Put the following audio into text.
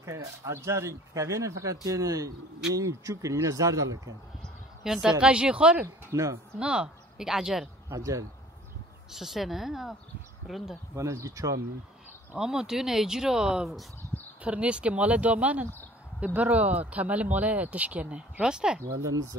Acarî kevêne feqet têne ên çûkin mîna zerdalık. Yani te qe jê xwarin? Na. Na, yek ecer. Acar. Sisene, ha. Rind e. Bana gi çam. Ama tu yine ecîra pir nêzkê male da menin. Biro temelê male tişkene. Rast e? Walla.